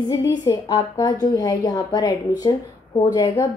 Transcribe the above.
Easily से आपका जो है यहाँ पर एडमिशन हो जाएगा।